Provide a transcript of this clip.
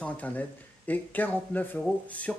Internet et 49 € sur